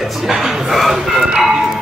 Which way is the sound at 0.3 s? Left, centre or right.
Centre.